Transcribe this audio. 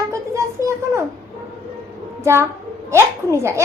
করতে যাসনি এখনো? যা, এক্ষুনি যা।